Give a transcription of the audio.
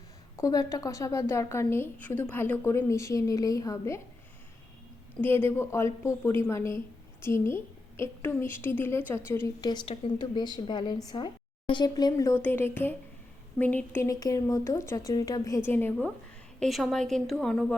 খুব একটা কষাবার দরকার নেই, শুধু ভালো করে মিশিয়ে নিলেই হবে। দিয়ে দেব অল্প পরিমাণে চিনি। একটু মিষ্টি দিলে চচ্চড়ির টেস্টটা কিন্তু বেশ ব্যালেন্স হয়। গ্যাসের ফ্লেম লোতে রেখে মিনিট তিনেকের মতো চচ্চড়িটা ভেজে নেব। এই সময় কিন্তু অনবরত।